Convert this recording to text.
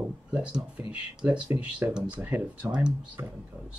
Let's not finish. Let's finish sevens ahead of time. 7 goes.